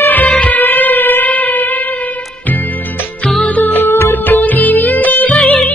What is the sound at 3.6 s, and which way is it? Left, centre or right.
Music, left.